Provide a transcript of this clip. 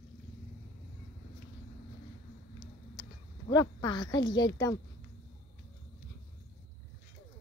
पूरा पागल ही है एकदम।